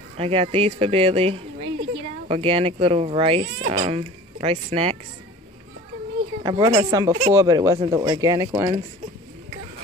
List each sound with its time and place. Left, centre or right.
0.2 s speech: right
6.4 s speech: centre